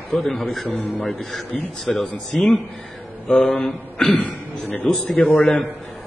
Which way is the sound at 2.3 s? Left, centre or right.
Centre.